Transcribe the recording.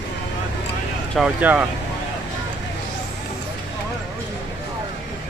Ciao, ciao.